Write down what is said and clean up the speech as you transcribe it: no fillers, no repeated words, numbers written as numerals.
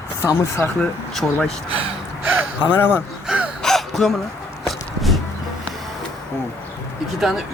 Sarımsaklı çorba içtim. Kameraman. Kokuyor mu lan? İki tane.